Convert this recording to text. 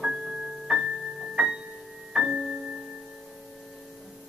(no speech)